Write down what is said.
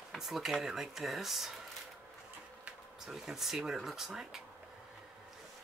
Let's look at it like this so we can see what it looks like.